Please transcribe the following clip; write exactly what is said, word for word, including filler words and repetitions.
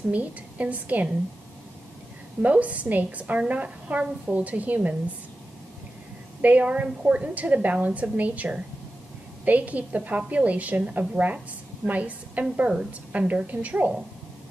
Meat and skin. Most snakes are not harmful to humans. They are important to the balance of nature. They keep the population of rats, mice, and birds under control.